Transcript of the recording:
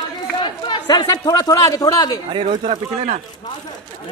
Sir sir थोड़ा थोड़ा आगे, थोड़ा आगे। अरे रोहित थोड़ा पीछे लेना।